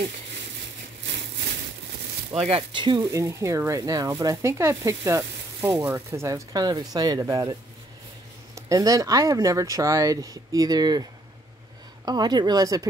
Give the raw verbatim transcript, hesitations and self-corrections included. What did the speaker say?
Well, I got two in here right now, but I think I picked up four because I was kind of excited about it. And then I have never tried either. Oh, I didn't realize I picked